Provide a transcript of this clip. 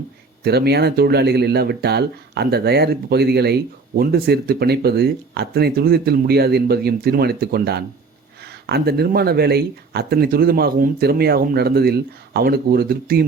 திறமையான தொழிலாளிகள் இல்லாவிட்டால் அந்த தயாரிப்பு பகுதிகளை ஒன்று சேர்த்து பிணைப்பது அத்தனை துரிதத்தில் முடியாது என்பதையும் தீர்மானித்துக் கொண்டான். அந்த நிர்மாண வேலை அத்தனை துரிதமாகவும் திறமையாகவும் நடந்ததில் அவனுக்கு ஒரு திருப்தியும்.